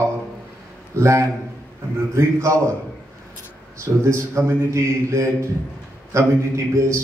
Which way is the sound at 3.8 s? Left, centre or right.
Right.